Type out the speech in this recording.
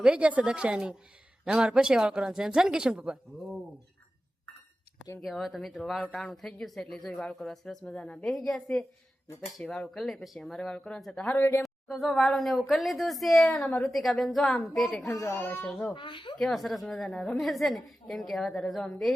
બે જશે દક્ષાની ને અમારે પછી વાળ કરવાનું છે, એમ છે ને કિશન પપ્પા? કેમ કે હવે તો મિત્રો વાળું ટાણું થઈ ગયું છે, એટલે જોઈ વાળું કરવા સરસ મજાના બેસી ગયા છે અને પછી વાળું કરી લે, પછી અમારે વાળું કરવાનું છે. તો સારું વિડીયો તો જો વાળું ને એવું કરી લીધું છે અને અમારા ઋતિકાબેન જો આમ પેટે ખંજવાળે છે, જો કેવા સરસ મજાના રમે છે ને. કેમ કે હવે તારે જો આમ બે.